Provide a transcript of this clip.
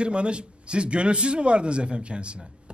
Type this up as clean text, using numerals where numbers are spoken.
Anacığım, siz gönülsüz mü vardınız efendim kendisine?